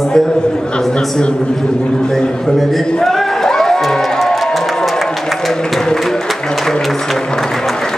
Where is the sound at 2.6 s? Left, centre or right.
Centre.